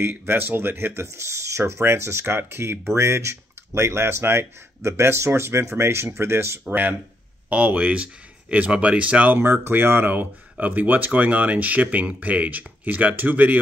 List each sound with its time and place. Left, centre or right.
0.0 s speech: right
1.0 s speech: right
6.6 s speech: right
9.4 s speech: right